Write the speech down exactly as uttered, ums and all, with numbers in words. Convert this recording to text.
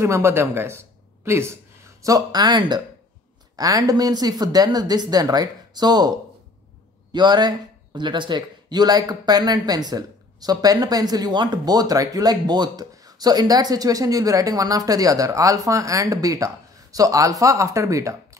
Remember them, guys, please. So and, and means if then this then, right? So you are a, let us take, you like pen and pencil. So pen, pencil, you want both, right? You like both. So in that situation, you'll be writing one after the other, alpha and beta. So alpha after beta.